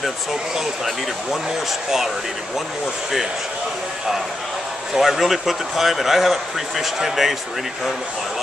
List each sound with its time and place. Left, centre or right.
0.0 s speech: centre
4.9 s speech: centre